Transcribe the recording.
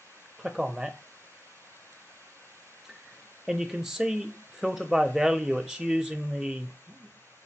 Click on that. And you can see filter by value, it's using the